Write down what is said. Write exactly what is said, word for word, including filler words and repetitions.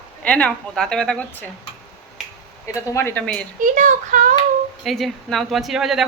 এ নাও, ও দাঁতে ব্যথা করছে। এটা তোমার, এটা মেয়ের। এই নাও, খাও। এই যে নাও তোমার চিড়ে ভাজা। দেখো।